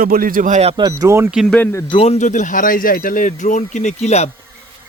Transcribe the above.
বলি যে ভাই আপনার ড্রোন কিনবেন, ড্রোন যদি হারাই যায় তাহলে ড্রোন কিনে কী লাভ?